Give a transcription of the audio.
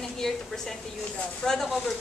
I'm here to present to you the product overview.